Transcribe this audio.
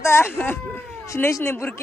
Chinês nem burki.